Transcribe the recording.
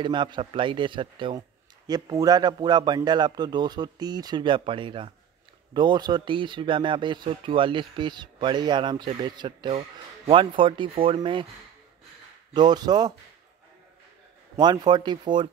में आप सप्लाई दे सकते हो। ये पूरा का पूरा बंडल आपको 230 रुपया पड़ेगा। 230 रुपया में आप 144 पीस बड़े ही आराम से बेच सकते हो। 144 में 200 144।